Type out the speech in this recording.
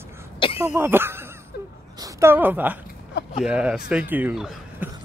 Tama ba? Tama ba? Yes, thank you.